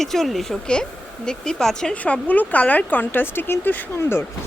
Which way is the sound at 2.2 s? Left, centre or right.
Left.